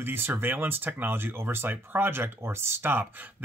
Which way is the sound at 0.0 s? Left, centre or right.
Right.